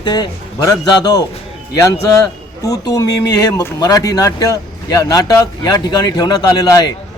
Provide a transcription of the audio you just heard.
ते भरत जाधव यांचं तू तू मी मी हे मराठी नाटक या ठिकाणी ठेवण्यात आलेलं आहे.